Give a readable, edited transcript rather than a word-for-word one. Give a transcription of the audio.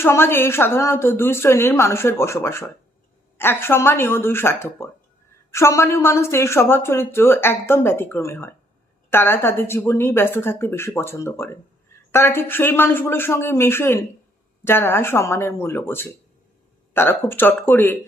সমাজে সাধারণত দুই শ্রেণীর মানুষের বসবাস হয়, এক সম্মানীয়, দুই স্বার্থপর। সম্মানীয় মানুষদের স্বভাব চরিত্র একদম ব্যতিক্রমী হয়। তারা তাদের জীবন নিয়ে ব্যস্ত থাকতে বেশি পছন্দ করেন। তারা ঠিক সেই মানুষগুলোর সঙ্গে মেশেন যারা সম্মানের মূল্য বোঝে। তারা খুব চট করে।